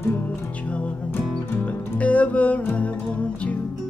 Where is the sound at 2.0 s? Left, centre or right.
Centre.